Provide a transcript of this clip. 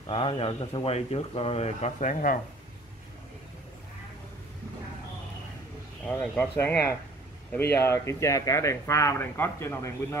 Đó, giờ chúng ta sẽ quay trước coi có sáng không. Đó, đèn cốt sáng nha. Thì bây giờ kiểm tra cả đèn pha và đèn cốt trên đầu đèn pin.